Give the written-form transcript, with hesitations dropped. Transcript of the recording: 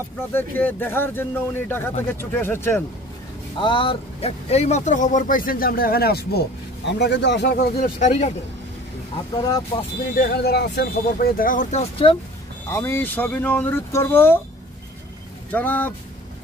আপনাদেরকে দেখার জন্য উনি ঢাকা থেকে ছুটে এসেছেন। আর এই মাত্র খবর পাইছেন যে আমরা এখানে আসবো। আমরা কিন্তু আসার কথা ছিল সারিঘাটে। আপনারা 5 মিনিট এখানে যারা আছেন খবর পেয়ে দেখা করতে আসছেন। আমি সবিনয় অনুরোধ করব জনাব।